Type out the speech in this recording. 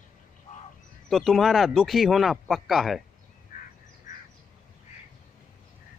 तो तुम्हारा दुखी होना पक्का है।